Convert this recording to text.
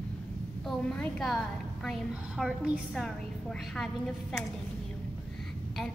Oh my God, I am heartily sorry for having offended you, and